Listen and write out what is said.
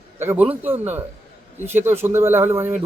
তাকে বলুন তো, সে তো সন্ধ্যেবেলা হলে মাঝে মাঝে।